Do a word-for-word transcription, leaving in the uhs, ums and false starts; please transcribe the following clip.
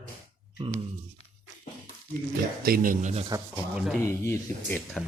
อืม ตีหนึ่งแล้วนะครับ ของวันที่ยี่สิบเอ็ดธัน